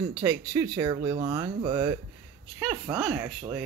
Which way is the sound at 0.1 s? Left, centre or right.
Centre.